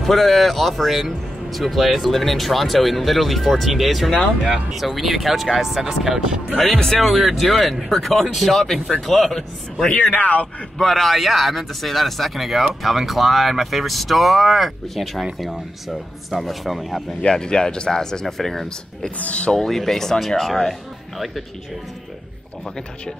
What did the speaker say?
Put an offer in to a place living in Toronto in literally 14 days from now. Yeah. So we need a couch, guys. Send us a couch. I didn't even say what we were doing. We're going shopping for clothes. We're here now. But yeah, I meant to say that a second ago. Calvin Klein, my favorite store. We can't try anything on, so it's not much filming happening. Yeah, I just asked. There's no fitting rooms. It's solely based on your eye. I like the t-shirts. Don't fucking touch it.